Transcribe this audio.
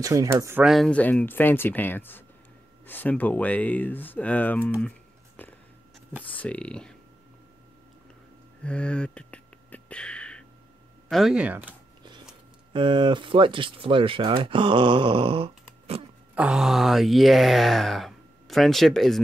Between her friends and Fancypants. Simple ways. Let's see. Oh yeah. Just Fluttershy. Oh yeah. Friendship is